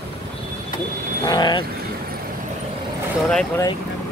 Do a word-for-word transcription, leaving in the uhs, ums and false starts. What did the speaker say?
चौराहे फौराहे।